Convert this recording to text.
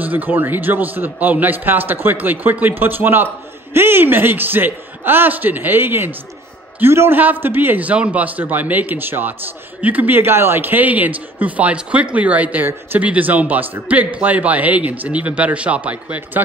To the corner. He dribbles to the... Oh, nice pass to Quickley. Quickley puts one up. He makes it. Ashton Hagans. You don't have to be a zone buster by making shots. You can be a guy like Hagans who finds Quickley right there to be the zone buster. Big play by Hagans and even better shot by Quick.